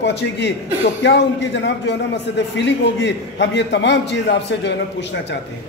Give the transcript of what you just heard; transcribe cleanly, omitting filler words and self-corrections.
पहुंचेगी तो क्या उनकी जनाब जो है ना मकसद फीलिंग होगी, हम ये तमाम चीज़ आपसे जो है ना पूछना चाहते हैं।